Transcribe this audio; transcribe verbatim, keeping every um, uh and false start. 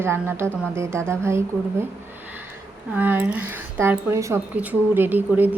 রান্নাটা তোমাদের দাদাভাই করবে। আর তারপরে সব কিছু রেডি করে।